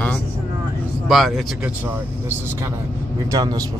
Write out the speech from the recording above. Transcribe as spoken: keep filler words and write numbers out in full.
This is not as like But it's a good start. This is kind of, we've done this before.